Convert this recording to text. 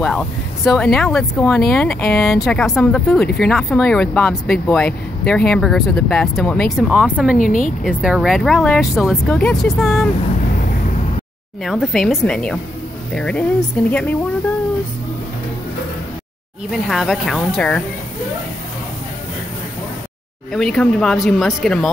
Well. So, and now let's go on in and check out some of the food. If you're not familiar with Bob's Big Boy, their hamburgers are the best. And what makes them awesome and unique is their red relish. So let's go get you some. Now the famous menu. There it is. Gonna get me one of those. Even have a counter. And when you come to Bob's, you must get a